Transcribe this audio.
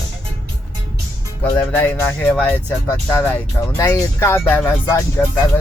Коли в неї нагрівається батарейка. У неї камера задня.